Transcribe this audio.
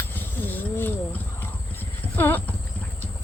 โอ้